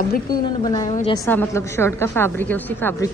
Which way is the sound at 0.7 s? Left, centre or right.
Centre.